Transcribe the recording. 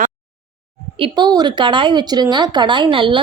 இப்போ ஒரு கடாய் வச்சுருங்க. கடாய் நல்லா